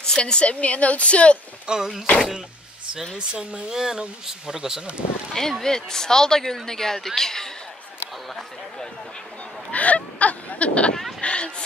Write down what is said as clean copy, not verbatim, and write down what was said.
Seni sevmeyen ölsün. Ölsün. Seni sevmeyen olsun. Oraya koysana. Evet, Salda Gölü'ne geldik. Allah seni kahretsin.